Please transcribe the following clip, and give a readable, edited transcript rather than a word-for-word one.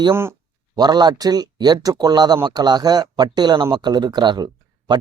வரலாற்றில் ஏற்றுக்கொள்ளாத மக்களாக பட்டியலின மக்கள் இருக்கிறார்கள்.